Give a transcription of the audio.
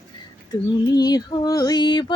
তুমি হইবা।